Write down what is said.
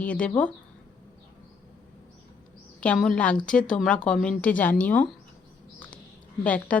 দেব। কেমন লাগছে তোমরা কমেন্টে জানিও। ব্যাগটা।